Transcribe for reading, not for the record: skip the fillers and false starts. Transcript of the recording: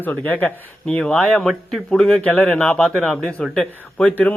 சொல்லிட்டு கேட்க, நீ வாயை மட்டும் புடுங்க கிளறு, நான் பாத்துக்கிறேன் அப்படின்னு சொல்லிட்டு போய் திரும்ப.